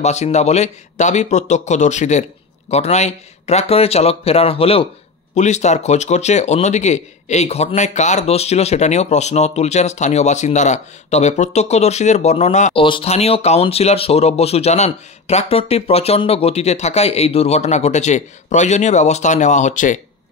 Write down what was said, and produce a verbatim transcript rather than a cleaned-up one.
বাসিন্দা বলে দাবি প্রত্যক্ষদর্শীদের। ঘটনায় ট্রাক্টরের চালক ফেরার হলেও পুলিশ তার খোঁজ করছে। অন্যদিকে এই ঘটনায় কার দোষ ছিল সেটা নিয়েও প্রশ্ন তুলছেন স্থানীয় বাসিন্দারা। তবে প্রত্যক্ষদর্শীদের বর্ণনা ও স্থানীয় কাউন্সিলর সৌরভ বসু জানান, ট্রাক্টরটি প্রচণ্ড গতিতে থাকায় এই দুর্ঘটনা ঘটেছে, প্রয়োজনীয় ব্যবস্থা নেওয়া হচ্ছে।